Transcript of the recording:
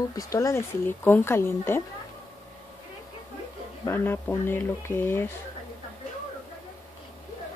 Pistola de silicón caliente. Van a poner lo que es.